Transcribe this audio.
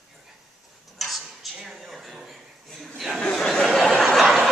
Let's see, J or the O? Yeah.